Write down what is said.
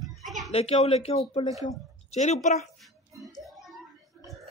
लेके आओ, लेके आओ, ऊपर लेके आओ। चेरी ऊपर आ।